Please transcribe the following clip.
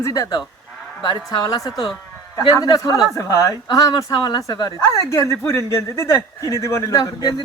গেঞ্জিটা দাও, বাড়ির ছাওয়াল আছে তো, গেঞ্জিটা খোলো। আছে ভাই। হ্যাঁ, আমার ছাওয়াল আছে বাড়ি। আরে গেঞ্জি পুরিন গেঞ্জি দিতে কিনে দিব নি নতুন। গেঞ্জি।